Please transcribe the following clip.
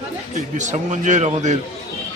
এই বিশ্রামগঞ্জের আমাদের